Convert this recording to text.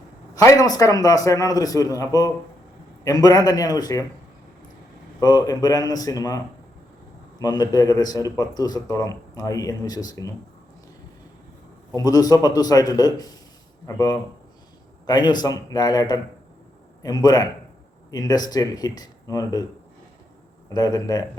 Hi, നമസ്കാരം. ദാസേട്ടനാണ് തൃശ്ശൂരിൽ നിന്ന്. അപ്പോൾ എമ്പുരാൻ തന്നെയാണ് വിഷയം. ഇപ്പോൾ എമ്പുരാൻ എന്ന സിനിമ വന്നിട്ട് ഏകദേശം ഒരു 10 ദിവസത്തോളം ആയി എന്ന് വിശ്വസിക്കുന്നു. 9 ദിവസമോ 10 ദിവസമായിട്ടുണ്ട്. അപ്പോൾ കഴിഞ്ഞ ദിവസം ലാലേട്ടൻ എമ്പുരാൻ ഇൻഡസ്ട്രിയൽ ഹിറ്റ് എന്ന് പറഞ്ഞിട്ട് അദ്ദേഹത്തിന്റെ